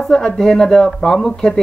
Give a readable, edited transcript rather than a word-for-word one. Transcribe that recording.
ಅಧ್ಯಯನದ ಪ್ರಾಮುಖ್ಯತೆ.